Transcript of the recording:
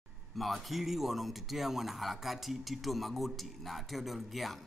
Mawakili wanaomtetea mwanaharakati Tito Magoti na Theodore Giam.